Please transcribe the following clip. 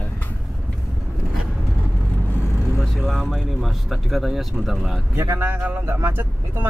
Ini masih lama ini, Mas. Tadi katanya sebentar lagi. Ya karena kalau nggak macet itu.